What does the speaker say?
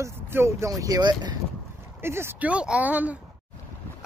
Still don't hear it. Is it still on?